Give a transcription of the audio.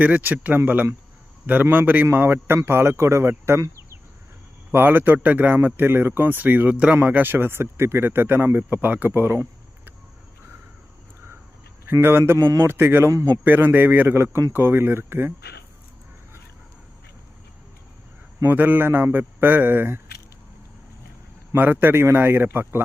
திருச்சிற்றம்பலம். தருமபுரி மாவட்டம் பாலக்கோடு வட்டம் வாழைத்தோட்ட கிராமத்தில் இருக்கும் ஸ்ரீ ருத்ர மகா சிவசக்தி பீடத்தை தான் நம்ம இப்போ பார்க்க போகிறோம். இங்கே வந்து மும்மூர்த்திகளும் முப்பெரும் தேவியர்களுக்கும் கோவில் இருக்குது. முதல்ல நாம் இப்போ மரத்தடி விநாயகரை பார்க்கலாம்.